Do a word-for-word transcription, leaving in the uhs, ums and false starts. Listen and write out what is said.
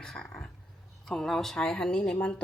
นะคะ ของเราใช้ Honey Lemon.